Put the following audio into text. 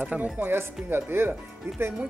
Que não conhece Pingadeira e tem muita